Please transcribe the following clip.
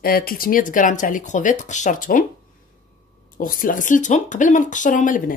300 غرام تاع les crevettes قشرتهم وغسلتهم قبل ما نقشرهم البنات.